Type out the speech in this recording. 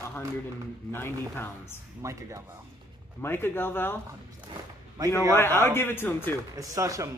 190 pounds. Micah Galvao. Micah Galvao? 100%. You know what? I would give it to him too. It's such a